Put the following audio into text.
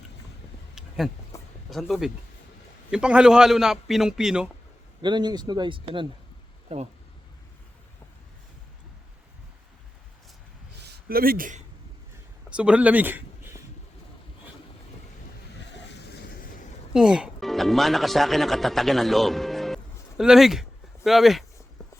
Yan. Tapos ang tubig. Yung panghalo-halo na pinong-pino. Ganun yung snow, guys. Ganun. Tama. Lamig. Sobrang lamig. Oh, Nagmana ka sa akin ng katatagan ng loob. Ang lamig. Grabe.